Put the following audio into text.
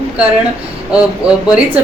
कारण बरेच.